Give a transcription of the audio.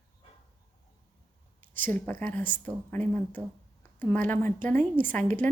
शिल्पकार हसतो आणि म्हणतो, तुम्हाला म्हटलं नाही, मी सांगितलं.